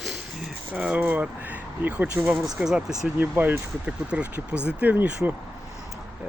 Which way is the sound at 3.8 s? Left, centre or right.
Centre.